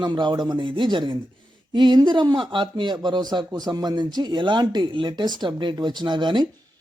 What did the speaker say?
రావడం అనేది జరిగింది. ఈ ఇందిరమ్మ ఆత్మీయ భరోసాకు సంబంధించి ఎలాంటి లేటెస్ట్ అప్డేట్ వచ్చినా కానీ